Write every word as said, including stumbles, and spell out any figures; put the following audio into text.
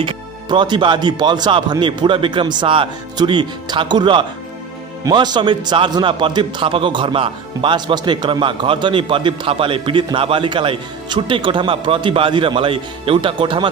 प्रतिवादी पल्सा भन्ने पूर्ण विक्रम शाह, चुरी ठाकुर र म समेत चारजना प्रदीप थापाको घरमा बास बस्ने क्रममा घरधनी प्रदीप थापाले पीडित नाबालिकालाई छुट्टै कोठामा, प्रतिवादी र मलाई एउटा कोठामा।